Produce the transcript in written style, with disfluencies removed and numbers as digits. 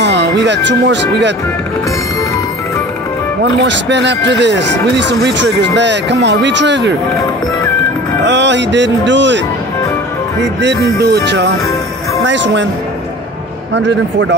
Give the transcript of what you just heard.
On, we got two more. We got one more spin after this. We need some retriggers bad. Come on, retrigger. Oh, he didn't do it. He didn't do it, y'all. Nice win. $104.